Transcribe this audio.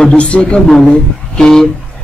और दूसरे को बोले कि।